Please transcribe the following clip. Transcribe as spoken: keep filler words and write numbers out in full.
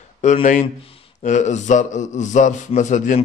Örneğin e, zar, zarf mesela diyelim.